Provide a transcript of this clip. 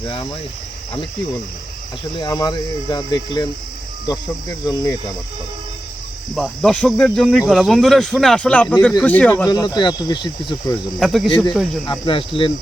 আমি কি বলবো, আসলে আমার যা দেখলেন দর্শকদের জন্য এটা আমার করা। বাহ, দর্শকদের জন্যই করা। বন্ধুরা শুনে আসলে আপনাদের খুশি হবার কথা। নিজের জন্য তো এত বেশি কিছু প্রয়োজন নেই। এত কিছু এই যে প্রয়োজন নেই। আপনি আসলেন।